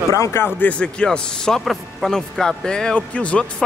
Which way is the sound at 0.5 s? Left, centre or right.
Centre.